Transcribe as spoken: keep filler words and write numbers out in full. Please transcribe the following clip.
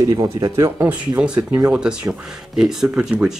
Les ventilateurs en suivant cette numérotation. Et ce petit boîtier